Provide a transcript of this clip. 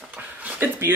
It's beautiful.